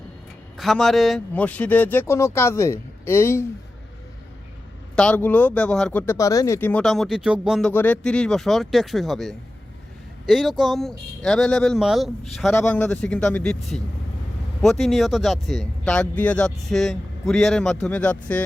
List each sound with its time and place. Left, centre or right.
0.5 s a man's voice: centre
4.9 s speech: centre